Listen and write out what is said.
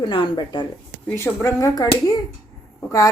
నానబెట్టాలి. ఇవి శుభ్రంగా కడిగి ఒక